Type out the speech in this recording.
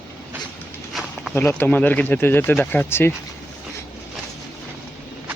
চলো তোমাদেরকে যেতে যেতে দেখাচ্ছি।